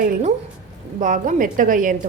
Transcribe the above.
బాగా మెత్తగా అయ్యేంత.